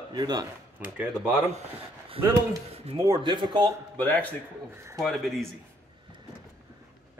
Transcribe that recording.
You're done. Okay, the bottom, little more difficult, but actually quite a bit easy.